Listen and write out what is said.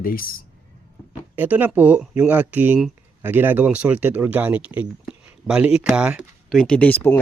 Days. Ito na po yung aking ginagawang salted organic egg. Bali ika 20 days po.